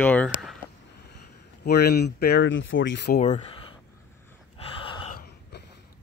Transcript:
We're in Baron 44.